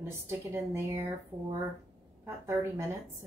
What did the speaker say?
I'm going to stick it in there for about 30 minutes.